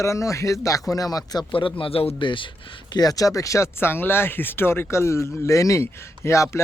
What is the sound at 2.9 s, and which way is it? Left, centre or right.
Speech, left.